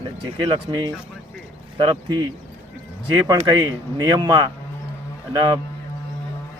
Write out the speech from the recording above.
અને જેકે લક્ષ્મી તરફથી જે પણ કંઈ નિયમમાં અને.